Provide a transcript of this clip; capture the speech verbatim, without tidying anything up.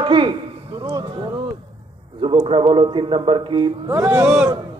কি? যুবকরা বলো, তিন নাম্বার কি?